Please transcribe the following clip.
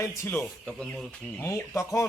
ছিল তখন।